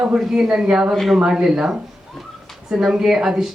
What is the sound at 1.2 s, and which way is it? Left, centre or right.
Speech, centre.